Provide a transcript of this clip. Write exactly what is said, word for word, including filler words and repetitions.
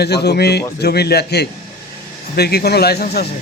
এই যে জমি জমি লেখে, আপনার কি কোনো লাইসেন্স আছে?